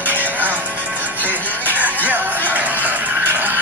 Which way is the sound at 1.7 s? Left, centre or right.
Right.